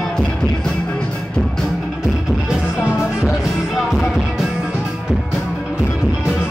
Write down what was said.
The stars, the stars.